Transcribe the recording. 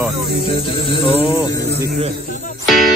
Oh, music re.